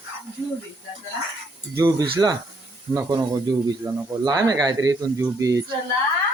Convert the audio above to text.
जुहू बीचला चला. जुहू बीचला नको नको, जुहू बीचला नको, लांब आहे काहीतरी इथून जुहू बीच. चला.